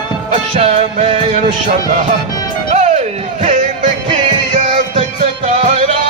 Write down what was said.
Hashem Yerushalayim, hey, ki Kiev תצא.